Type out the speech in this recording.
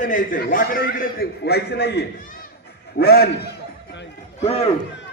न्यायचंय, वाकडे इकडे व्हायचं नाहीये. 1, 2.